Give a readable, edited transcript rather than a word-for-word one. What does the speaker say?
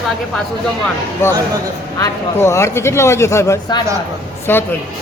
વાગે પાછું જમવાનું. વાહ ભાઈ. 8 વાગે. તો આરતી કેટલા વાગે થાય ભાઈ? 7 વાગે. 7 વાગે.